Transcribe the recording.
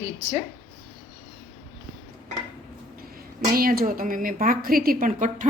રીત છે. અને અહીંયા જો તમે, મેં ભાખરીથી પણ કઠણ.